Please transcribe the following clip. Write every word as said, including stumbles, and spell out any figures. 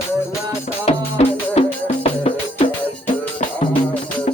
కొలతాను.